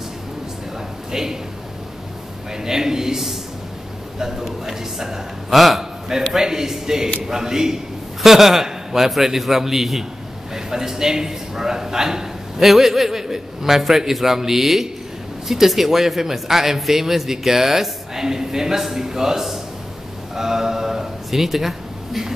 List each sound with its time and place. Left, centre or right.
1.1 s a man's voice: centre
2.5 s a man's voice: centre
4.5 s a man's voice: centre
5.5 s a man's voice: centre
5.8 s a man's voice: centre
20.3 s a sound: centre